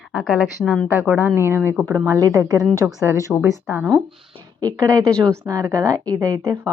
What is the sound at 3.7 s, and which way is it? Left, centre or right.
Speech, right.